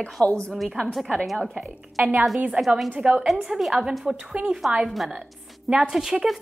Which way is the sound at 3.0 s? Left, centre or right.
Right.